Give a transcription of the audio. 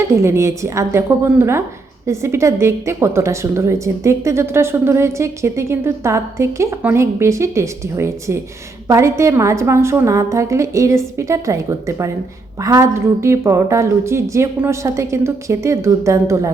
ঢেলে নিয়েছি। আর দেখো বন্ধুরা, রেসিপিটা দেখতে কতটা সুন্দর হয়েছে। দেখতে যতটা সুন্দর হয়েছে, খেতে কিন্তু তার থেকে অনেক বেশি টেস্টি হয়েছে। বাড়িতে মাছ মাংস না থাকলে এই রেসিপিটা ট্রাই করতে পারেন। ভাত, রুটি, পরোটা, লুচি যে কোনোর সাথে কিন্তু খেতে দুর্দান্ত লাগে।